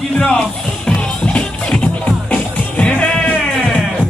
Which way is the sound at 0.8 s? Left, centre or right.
Left.